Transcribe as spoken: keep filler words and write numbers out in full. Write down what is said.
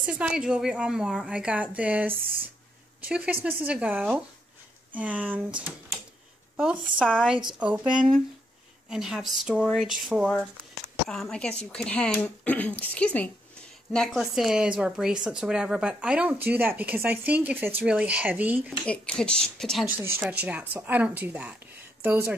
This is my jewelry armoire. I got this two Christmases ago, and both sides open and have storage for, um, I guess you could hang, excuse me, necklaces or bracelets or whatever, but I don't do that because I think if it's really heavy, it could sh- potentially stretch it out. So I don't do that. Those are